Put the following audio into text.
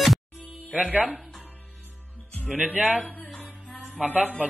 Keren kan? Unitnya mantap, bagus.